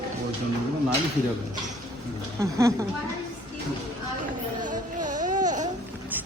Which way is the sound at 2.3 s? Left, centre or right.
Centre.